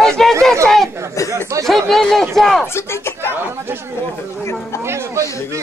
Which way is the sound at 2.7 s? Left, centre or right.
Left.